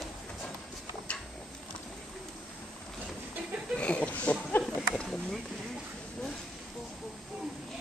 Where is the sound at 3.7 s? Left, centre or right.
Left.